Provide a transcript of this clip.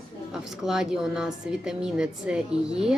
В складі у нас вітаміни С і Е.